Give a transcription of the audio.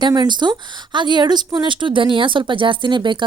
ಮೆಣಸು, ಹಾಗೆ 2 ಸ್ಪೂನಷ್ಟು ಧನಿಯಾ, ಸ್ವಲ್ಪ ಜಾಸ್ತಿನೇ ಬೇಕಾ.